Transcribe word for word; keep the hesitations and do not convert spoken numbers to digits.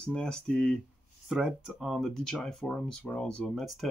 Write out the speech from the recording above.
Nasty thread on the D J I forums where also Matt's